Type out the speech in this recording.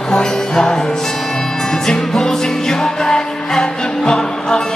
White thighs, the dimples in your back at the bottom of